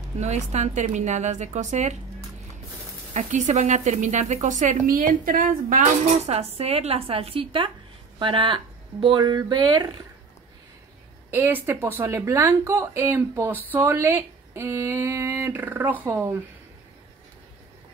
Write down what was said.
No están terminadas de cocer. Aquí se van a terminar de cocer mientras vamos a hacer la salsita para volver este pozole blanco en pozole rojo.